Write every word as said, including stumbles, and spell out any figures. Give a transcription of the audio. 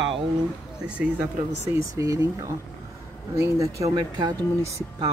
Paulo. Não sei se dá pra vocês verem, ó. Tá vendo? Aqui é o mercado municipal.